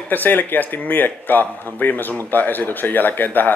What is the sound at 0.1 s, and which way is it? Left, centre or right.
Speech, left.